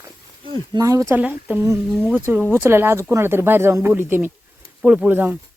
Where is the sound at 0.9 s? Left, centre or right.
Right.